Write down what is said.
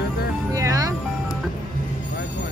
Right there? Yeah. 520.